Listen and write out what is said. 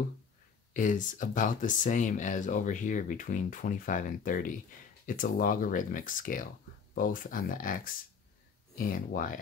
Is about the same as over here between 25 and 30. It's a logarithmic scale, both on the x and y.